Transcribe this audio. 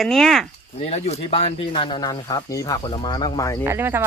เนี่ย วันนี้เราอยู่ที่บ้านพี่นันอนันต์ครับ มีผักผลไม้มากมายนี่ อันนี้มาทำ